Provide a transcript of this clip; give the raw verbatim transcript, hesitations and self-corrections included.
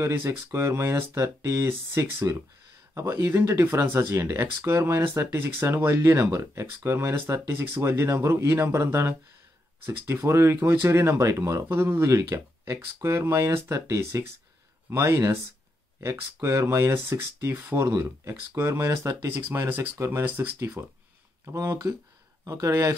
Is x square minus thirty six വരും. അപ്പോൾ ഇതിൻ്റെ ഡിഫറൻസാണ് ചെയ്യേണ്ടത്. X square minus thirty six ആണ് വലിയ number. X square minus thirty six വലിയ നമ്പറും ഈ നമ്പർ എന്താണ്? സിക്സ്റ്റി ഫോർ കഴിക്കുമ്പോൾ ചെറിയ നമ്പറായിട്ട് മാറും. അപ്പോൾ ഇതൊന്ന് ഇത് കഴിക്കാം. X square minus thirty six minus x square minus sixty four എന്ന് വരും. X square minus thirty six minus x square minus sixty four. അപ്പോൾ നമുക്ക് നമുക്കറിയാം.